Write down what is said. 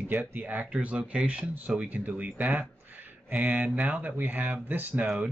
Get the actor's location, so we can delete that. And now that we have this node,